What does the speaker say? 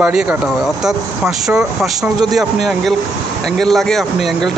বাড়িয়ে কাটা হয়। অর্থাৎ 500 যদি আপনি অ্যাঙ্গেল লাগে, আপনি অ্যাঙ্গেলটা।